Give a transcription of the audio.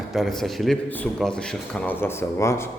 Xətləri çəkilib, su, qaz, işıq, kanalizasiya var.